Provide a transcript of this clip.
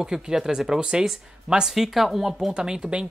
Que eu queria trazer para vocês, mas fica um apontamento bem